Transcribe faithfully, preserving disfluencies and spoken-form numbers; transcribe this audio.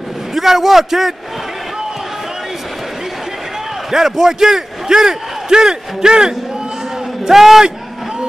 You gotta work, kid. That a boy, get it, get it, get it, get it. Tight.